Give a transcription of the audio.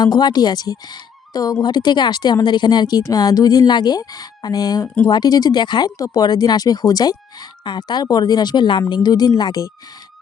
গুয়াহাটি আছে। তো গুয়াহাটি থেকে আসতে আমাদের এখানে আর কি 2 দিন লাগে। মানে গুয়াহাটি যদি দেখায় তো পরের দিন আসবে হোজাই, আর তার পরের দিন আসবে লামডিং, 2 দিন লাগে।